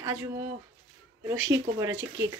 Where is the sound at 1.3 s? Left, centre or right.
Right.